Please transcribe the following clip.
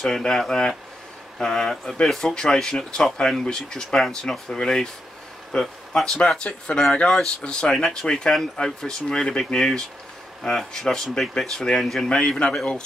Turned out there. A bit of fluctuation at the top end, was it just bouncing off the relief, but that's about it for now, guys. As I say, next weekend hopefully some really big news. Should have some big bits for the engine, may even have it all.